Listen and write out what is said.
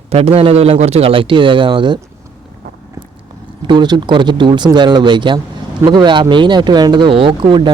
പെട്ടെന്ന് തന്നെ ഇതെല്ലാം കുറച്ച് കളക്ട് ചെയ്തേക്കാം. നമുക്ക് കുറച്ച് ടൂൾസും കാര്യങ്ങളും ഉപയോഗിക്കാം. നമുക്ക് മെയിനായിട്ട് വേണ്ടത് ഓക്ക് വുഡാണ്.